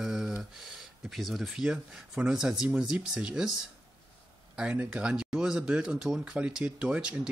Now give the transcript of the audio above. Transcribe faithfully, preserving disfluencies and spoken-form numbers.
Episode vier von neunzehnhundertsiebenundsiebzig ist. Eine grandiose Bild- und Tonqualität, Deutsch in